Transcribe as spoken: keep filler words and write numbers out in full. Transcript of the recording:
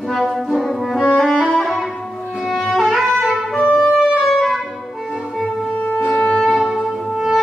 (no speech)